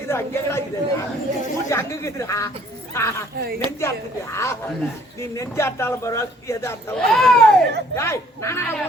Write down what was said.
இது அங்கே இருக்குது. மூஞ்சி அங்க இருக்குதுடா. நெஞ்சு அறுத்துட்டியா? நீ நெஞ்சு அறுத்தாலும் பரவாயில்ல, எது அறுத்தாலும். டேய், நானா?